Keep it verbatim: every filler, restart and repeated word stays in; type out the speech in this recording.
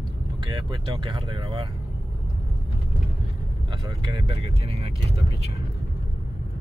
Porque ya después tengo que dejar de grabar. A saber qué desvergue tienen aquí esta bicha.